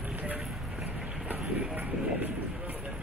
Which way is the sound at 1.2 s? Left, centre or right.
Right.